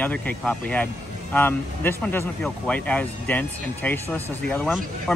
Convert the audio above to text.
Other cake pop we had. This one doesn't feel quite as dense and tasteless as the other one, or